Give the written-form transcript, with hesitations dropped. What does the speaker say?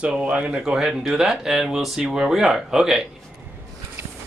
So I'm going to go ahead and do that, and we'll see where we are. Okay.